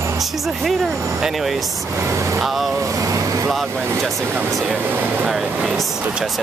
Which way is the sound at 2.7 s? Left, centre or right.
Right.